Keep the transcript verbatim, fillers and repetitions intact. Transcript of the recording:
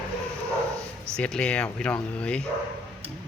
เสร็จแล้วพี่น้องเอ๋ย